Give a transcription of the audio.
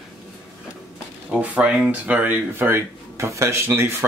All framed, very, very professionally framed.